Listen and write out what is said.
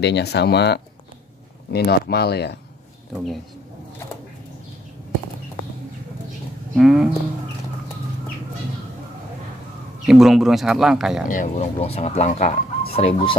D-nya sama. Ini normal ya. Tuh guys. Ini burung-burung yang sangat langka ya. Ya, burung-burung sangat langka. 1001.